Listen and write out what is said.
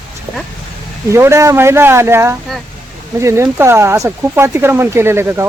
एवढ्या महिला आल्या, म्हणजे नेमकं असं खूप अतिक्रमण केलेलं आहे का?